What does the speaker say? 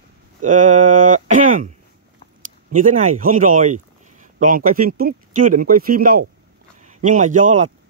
Như thế này, hôm rồi đoàn quay phim Tuấn chưa định quay phim đâu, nhưng mà do là